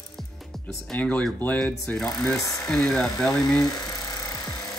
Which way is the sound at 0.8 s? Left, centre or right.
Centre.